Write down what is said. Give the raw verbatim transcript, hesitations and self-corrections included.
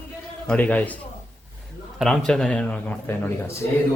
ನೋಡಿ ಗಾಯ್ಸ್, ರಾಮಚಂದ್ರನ್ ಏನು ಮಾಡ್ತಾರೆ ನೋಡಿ ಗಾಯ್ಸ್.